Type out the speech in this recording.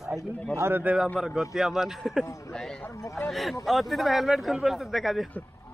और देवे हमार गतिया मन। अतीत में हेलमेट खुल बोल तो देखा दियो।